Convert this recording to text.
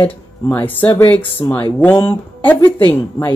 My cervix, my womb, everything, my